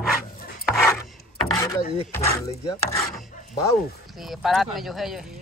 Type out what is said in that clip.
चला, एक खेत ले जा बाबू। तो ये परात में जो है ये।